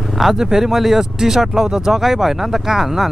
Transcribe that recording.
आज फेरि मैले यो टी सर्ट लाउँदा जग्गै भएन नि त, कहाँ हाल्नु।